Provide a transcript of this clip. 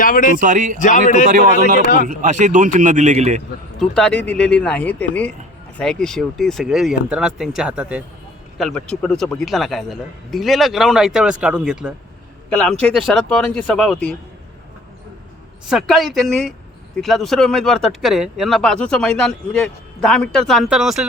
तुतारी आणि तुतारी वाजवणारा पुरुष असे दोन चिन्ह दिले गेले. तुतारी दिलेली नाही त्यांनी. असं आहे की शेवटी सगळे यंत्रणाच त्यांच्या हातात आहे. काल बच्चू कडूचं बघितलं ना काय झालं, दिलेलं ग्राउंड आयत्या वेळेस काढून घेतलं. काल आमच्या इथे शरद पवारांची सभा होती, सकाळी त्यांनी तिथला दुसरे उमेदवार तटकरे यांना बाजूचं मैदान म्हणजे 10 मीटरचं अंतर नसलेलं.